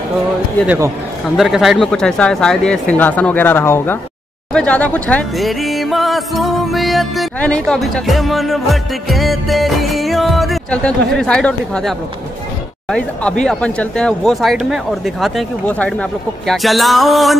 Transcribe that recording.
तो ये देखो अंदर के साइड में कुछ ऐसा है, शायद ये सिंहासन वगैरह रहा होगा। यहाँ पे ज़्यादा कुछ है तेरी मासूमियत है नहीं, तो अभी के मन भटके तेरी ओर। चलते हैं दूसरी साइड और दिखाते हैं आप लोग को। गाइस अभी अपन चलते हैं वो साइड में और दिखाते हैं कि वो साइड में आप लोग को क्या चलाओ।